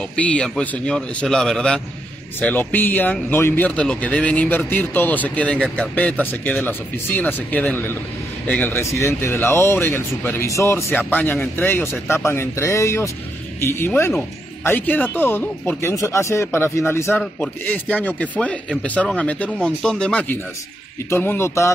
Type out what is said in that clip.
Lo pillan, pues señor, esa es la verdad. Se lo pillan, no invierten lo que deben invertir, todo se queda en la carpeta, se queda en las oficinas, se queda en el residente de la obra, en el supervisor, se apañan entre ellos, se tapan entre ellos y bueno, ahí queda todo, ¿no? Porque hace, para finalizar, porque este año que fue, empezaron a meter un montón de máquinas y todo el mundo está